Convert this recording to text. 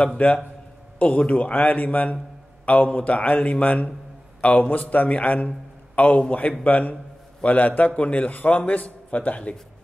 Bersabda, "Ughdu aliman au muta'alliman au mustami'an au muhibban wala takunil khamis fatahlik."